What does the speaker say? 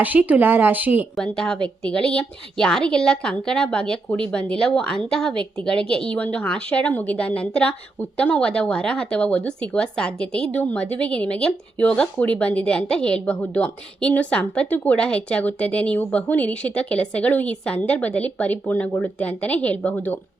ರಾಶಿ ತುಲಾರಾಶಿ. ಅಂತಹ ವ್ಯಕ್ತಿಗಳಿಗೆ ಯಾರಿಗೆಲ್ಲ ಕಂಕಣ ಭಾಗ್ಯ ಕೂಡಿ ಬಂದಿಲ್ಲವೋ ಅಂತಹ ವ್ಯಕ್ತಿಗಳಿಗೆ ಈ ಒಂದು ಆಷಾಢ ಮುಗಿದ ನಂತರ ಉತ್ತಮವಾದ ವರ ಅಥವಾ ವಧು ಸಿಗುವ ಸಾಧ್ಯತೆ ಇದ್ದು ಮದುವೆಗೆ ನಿಮಗೆ ಯೋಗ ಕೂಡಿ ಬಂದಿದೆ ಅಂತ ಹೇಳಬಹುದು. ಇನ್ನು ಸಂಪತ್ತು ಕೂಡ ಹೆಚ್ಚಾಗುತ್ತದೆ. ನೀವು ಬಹು ನಿರೀಕ್ಷಿತ ಕೆಲಸಗಳು ಈ ಸಂದರ್ಭದಲ್ಲಿ ಪರಿಪೂರ್ಣಗೊಳ್ಳುತ್ತೆ ಅಂತಲೇ ಹೇಳಬಹುದು.